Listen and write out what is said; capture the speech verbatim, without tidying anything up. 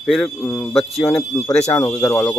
फिर बच्चियों ने परेशान होकर घर वालों को।